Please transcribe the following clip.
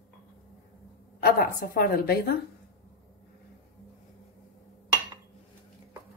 أضع صفار البيضة.